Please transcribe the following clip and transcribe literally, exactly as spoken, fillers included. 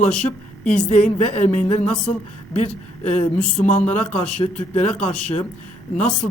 Ulaşıp izleyin ve Ermenilerin nasıl bir e, Müslümanlara karşı, Türklere karşı nasıl